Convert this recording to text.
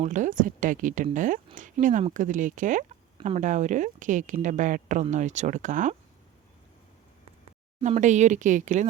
Mould സെറ്റാക്കിയിട്ടുണ്ട്. ഇനി നമുക്കിതിലേക്ക് നമ്മുടെ ആ ഒരു കേക്കിന്റെ ബാറ്റർ ഒന്ന് ഒഴിച്ചു കൊടുക്കാം. നമ്മുടെ ഈ ഒരു കേക്കിൽ